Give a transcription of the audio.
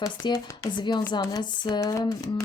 Kwestie związane z